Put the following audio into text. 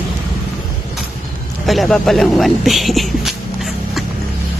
Wala pa palang 1 p.m.